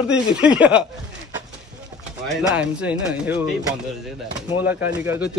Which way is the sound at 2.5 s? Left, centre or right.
Centre.